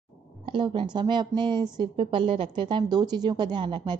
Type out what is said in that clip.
Hello friends, हमें अपने सिर पे पल्ले रखते टाइम दो चीज़ों का ध्यान रखना।